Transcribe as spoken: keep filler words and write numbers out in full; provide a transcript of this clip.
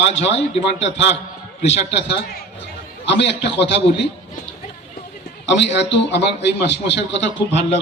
কাজ হয়, ডিমান্ডটা থাক, প্রেশারটা থাক। আমি একটা কথা বলি, আমি এত আমার এই মাস্টারমশাইয়ের কথা খুব ভালো।